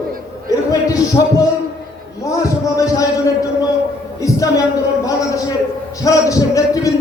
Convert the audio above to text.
এরকম একটি সফল মহাসমাবেশ আয়োজনের জন্য ইসলামী আন্দোলন বাংলাদেশের সারা দেশের নেতৃবৃন্দ।